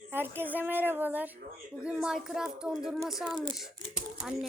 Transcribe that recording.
Herkese merhabalar. Bugün Minecraft dondurması almış anne.